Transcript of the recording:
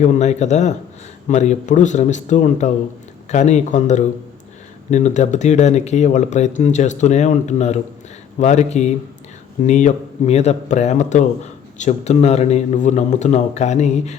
ఉన్నాయి కదా, మరి ఎప్పుడూ శ్రమిస్తూ ఉంటావు. కానీ కొందరు నిన్ను దెబ్బతీయడానికి వాళ్ళు ప్రయత్నం చేస్తూనే ఉంటున్నారు. వారికి నీ యొక్క మీద ప్రేమతో చెబుతున్నారని నువ్వు నమ్ముతున్నావు. కానీ.